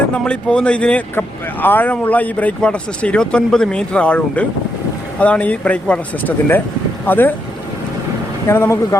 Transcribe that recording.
നമ്മളീ പോകുന്ന ഇതിന് ആഴമുള്ള ഈ break water system 29 metre ആഴമുണ്ട്. അതാണ് ഈ ബ്രേക്ക് വാട്ടർ സിസ്റ്റത്തിന്റെ. അത് ഇങ്ങനെ നമുക്ക്.